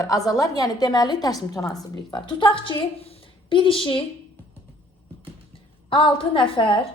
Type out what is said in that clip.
Azalar, yəni deməli tərs mütənasiblik var. Tutaq ki, bir işi 6 nəfər.